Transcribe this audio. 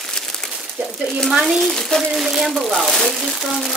Your money, you put it in the envelope. What are you just throwing your